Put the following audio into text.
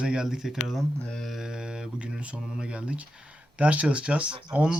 Geldik tekrardan. Bugünün sonuna geldik. Ders çalışacağız. 10.